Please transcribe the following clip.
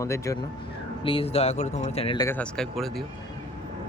তোমাদের জন্য। প্লিজ দয়া করে তোমরা চ্যানেলটাকে সাবস্ক্রাইব করে দিও।